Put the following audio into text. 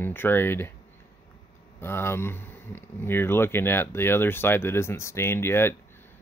Trade. You're looking at the other side that isn't stained yet.